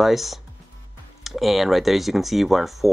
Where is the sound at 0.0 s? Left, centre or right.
Centre.